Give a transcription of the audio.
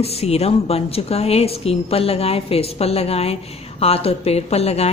Serum बन चुका है। स्किन पर लगाएं, फेस पर लगाएं, हाथ और पैर पर लगाएं।